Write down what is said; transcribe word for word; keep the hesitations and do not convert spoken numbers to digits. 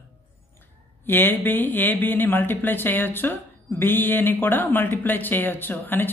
AB ఏబిని multiply చేయొచ్చు, బిఏని కూడా multiply చేయొచ్చు అని.